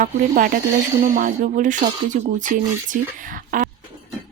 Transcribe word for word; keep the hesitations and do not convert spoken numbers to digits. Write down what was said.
ঠাকুরের বাটা গ্লাসগুলো মাজবো বলে সব কিছু গুছিয়ে নিচ্ছি। আর।